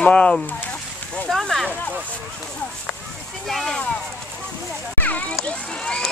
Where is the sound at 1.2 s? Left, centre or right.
Centre.